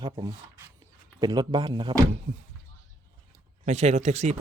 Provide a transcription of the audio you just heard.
ครับผม เป็นรถบ้านนะครับผม ไม่ใช่รถแท็กซี่。